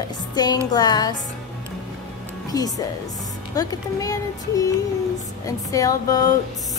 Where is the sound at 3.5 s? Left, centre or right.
Centre.